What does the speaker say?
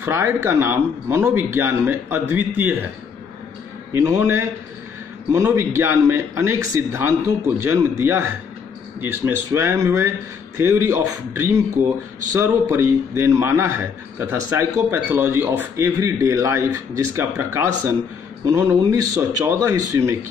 Freud का नाम मनोविज्ञान में अद्वितीय है। इन्होंने मनोविज्ञान में अनेक सिद्धांतों को जन्म दिया है, जिसमें स्वयं वे theory of dream को सर्वोपरि then माना है तथा psychopathology of everyday life, जिसका प्रकाशन उन्होंने 1914 ईस्वी में।